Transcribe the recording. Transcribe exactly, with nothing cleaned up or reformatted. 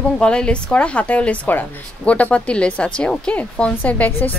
এবং গলায় লেস করা, হাতায়ও লেস করা, গোটাপাত্তির লেস আছে। Okay, front side back side.